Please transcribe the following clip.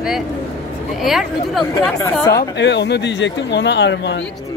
Ve eğer ödül alacaksa Sam, evet onu diyecektim, ona armağan. Büyük.